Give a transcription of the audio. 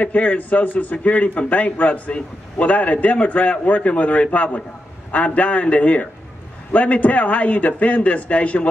Medicare and Social Security from bankruptcy without a Democrat working with a Republican. I'm dying to hear. Let me tell how you defend this nation.